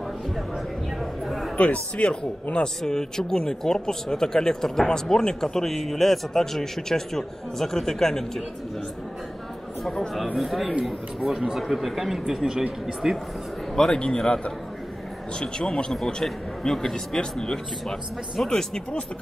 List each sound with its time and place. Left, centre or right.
1.2 s chatter: centre
1.6 s speech: left
2.8 s speech: centre
10.1 s speech: centre
13.7 s speech: centre